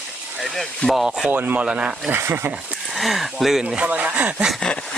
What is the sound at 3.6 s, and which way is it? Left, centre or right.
Speech, centre.